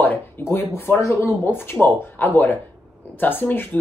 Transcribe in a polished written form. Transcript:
E correr por fora jogando um bom futebol. Agora, acima de tudo,